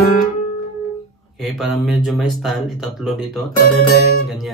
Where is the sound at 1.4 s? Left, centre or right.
Centre.